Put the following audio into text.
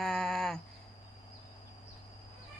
ะ